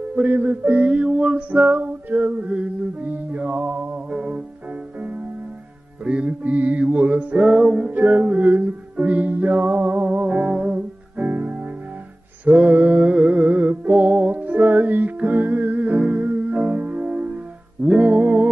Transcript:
Prin Fiul Său cel înviat, prin Fiul Său cel înviat. Să pot să-i cânt.